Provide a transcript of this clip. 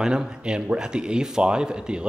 And we're at the A5 at the